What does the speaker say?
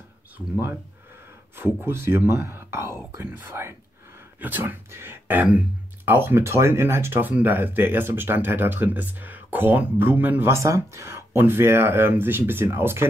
Zoom mal, fokussier mal, Augenfein. Lotion. Auch mit tollen Inhaltsstoffen, da der erste Bestandteil da drin ist Kornblumenwasser. Und wer sich ein bisschen auskennt,